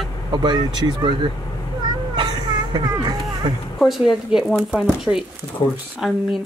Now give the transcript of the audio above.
I'll buy you a cheeseburger. Of course, we had to get one final treat. Of course.